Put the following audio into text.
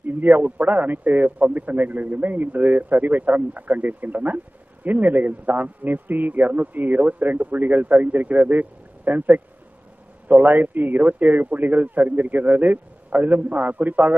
India உட்பட அனைத்து பங்குச் சந்தைகளிலுமே இன்று சரிவைத்தான் கண்டிருக்கின்றன. இந்நிலையில் தான் நிப்டி 222 புள்ளிகள் சரிந்திருக்கிறது. சென்செக்ஸ் 927 புள்ளிகள் சரிந்திருக்கிறது. அதிலும் குறிப்பாக